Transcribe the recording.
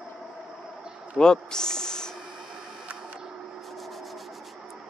Whoops.